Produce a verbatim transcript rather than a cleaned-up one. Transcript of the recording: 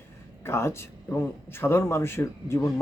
কাজ এবং সাধারণ মানুষের জীবন।